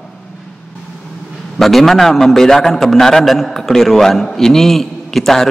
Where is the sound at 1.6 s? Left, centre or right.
Centre.